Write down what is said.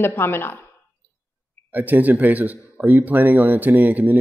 The Promenade. Attention Pacers, are you planning on attending a community